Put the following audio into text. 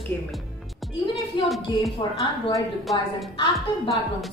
Gaming. Even if your game for Android requires an active background